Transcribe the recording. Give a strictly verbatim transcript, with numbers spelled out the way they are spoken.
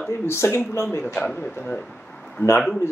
විස්සකින් පුළුවන් මේක කරන්න. මෙතන නඩු.